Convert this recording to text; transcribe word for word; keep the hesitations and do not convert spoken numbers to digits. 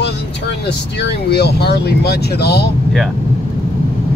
Wasn't turning the steering wheel hardly much at all. Yeah.